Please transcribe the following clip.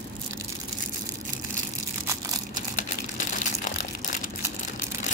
(no speech)